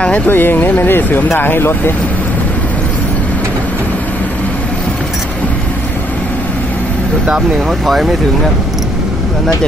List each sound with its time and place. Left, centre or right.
0.3 s speech: left
7.8 s speech: centre